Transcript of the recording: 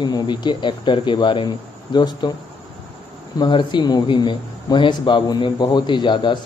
Movie के actor के बारे में। दोस्तों, महर्षि मूवी में महेश बाबू ने बहुत ही ज़्यादा।